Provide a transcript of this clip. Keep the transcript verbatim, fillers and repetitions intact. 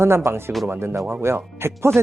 편한 방식으로 만든다고 하고요. 백 퍼센트.